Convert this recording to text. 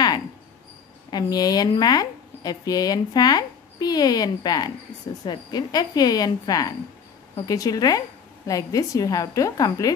Man. M-A-N man, F-A-N fan, P-A-N pan. So circle F-A-N fan. Okay children, like this you have to complete.